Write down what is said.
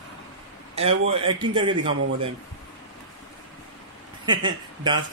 वो एक्टिंग करके दिखा मोहम्मद। डांस।